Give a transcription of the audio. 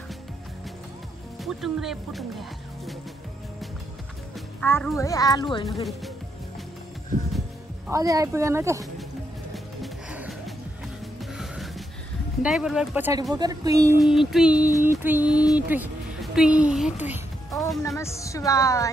पुटुङ्ग्रे पुटुङ्ग्रे आरु है, आलु होइन फेरि। अझै आइपुगेन के। डाइपर ब्याग पछाडि बोकेर टुई टुई टुई टुई टुई टुई। ओम नमः शिवाय।